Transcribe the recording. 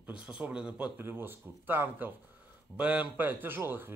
Приспособлены под перевозку танков, БМП, тяжелых.